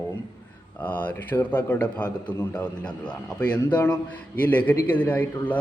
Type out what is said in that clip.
രക്ഷകർത്താക്കളുടെ ഭാഗത്തുനിന്നും ഉണ്ടാകുന്നില്ല എന്നുള്ളതാണ്. അപ്പോൾ എന്താണോ ഈ ലഹരിക്കെതിരായിട്ടുള്ള